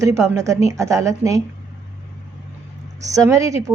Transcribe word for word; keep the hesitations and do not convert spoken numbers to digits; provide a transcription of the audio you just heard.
ભાવનગરની અદાલતને summary report.